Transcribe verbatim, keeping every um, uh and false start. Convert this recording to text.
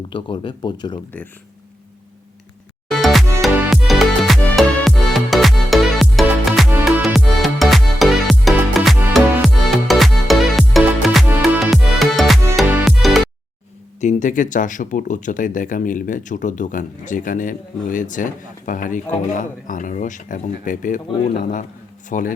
মুগ্ধ করবে পর্যটকদের। তিন থেকে চারশো ফুট উচ্চতায় দেখা মিলবে ছোট দোকান, যেখানে রয়েছে পাহাড়ি কলা, আনারস এবং পেঁপে ও নানা ফলের।